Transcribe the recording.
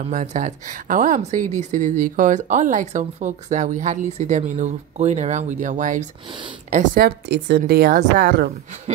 Matters. And why I'm saying this thing is because unlike some folks that we hardly see them, going around with their wives, except it's in the other room.